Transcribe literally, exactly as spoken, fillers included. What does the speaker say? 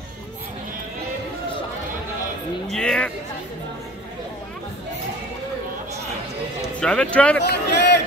Ooh, yeah. Drive it, drive it.